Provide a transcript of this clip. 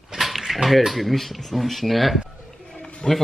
I had to get me some fruit snack. We